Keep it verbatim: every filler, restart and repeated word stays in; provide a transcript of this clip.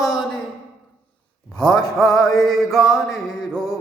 ভাষায় গানের।